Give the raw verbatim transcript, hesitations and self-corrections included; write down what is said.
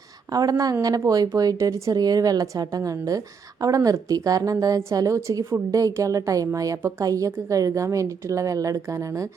അവിടെ നിന്ന് അങ്ങനെ പോയി പോയിട്ട് ഒരു ചെറിയൊരു വെള്ളച്ചാട്ടം കണ്ട് അവിടെ നിർത്തി. കാരണം എന്താണെന്ന് വെച്ചാൽ ഉച്ചയ്ക്ക് ഫുഡ് കഴിക്കാനുള്ള ടൈമായി. അപ്പോൾ കൈയൊക്കെ കഴുകാൻ വേണ്ടിയിട്ടുള്ള വെള്ളം എടുക്കാനാണ്.